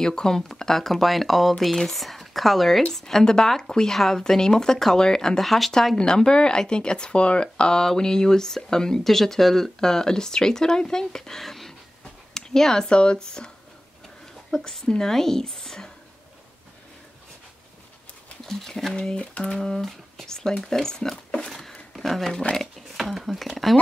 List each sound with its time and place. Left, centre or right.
0.0 s speech: centre
5.4 s speech: centre
5.9 s speech: centre
7.8 s speech: centre
14.5 s speech: centre
18.4 s speech: centre
18.9 s speech: left
21.5 s a sound: centre
21.9 s speech: centre